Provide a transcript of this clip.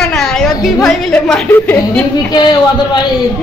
না, এবার দুই ভাই মিলে মারবে। রিমিকে ওদের বাড়ি।